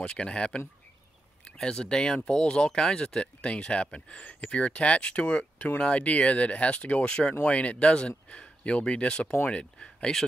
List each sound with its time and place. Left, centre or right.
0.0 s speech: centre